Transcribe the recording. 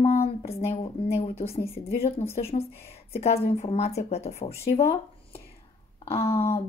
През неговите устни се движат, но всъщност се казва информация, която е фалшива.